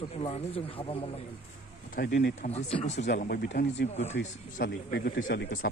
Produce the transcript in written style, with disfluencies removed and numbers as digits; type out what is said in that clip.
लानानै जों हाबा मावलांगोन। नाथाय दिनै 31 बोसोर जालांबाय बिथांनि जि गोथैसालि, बे गोथैसालिखौ।